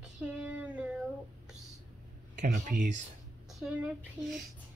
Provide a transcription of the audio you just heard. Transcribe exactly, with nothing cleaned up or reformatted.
Canopes. Canopies. Canopies.